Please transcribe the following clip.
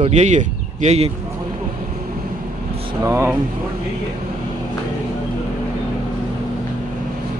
यही है, यही है। सलाम।